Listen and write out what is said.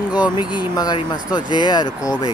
信号を右に曲がりますと JR 神戸。